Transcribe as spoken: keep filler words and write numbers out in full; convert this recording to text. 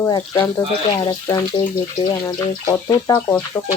এক প্রান্ত থেকে আর এক প্রান্তে যেতে আমাদের কতটা কষ্ট।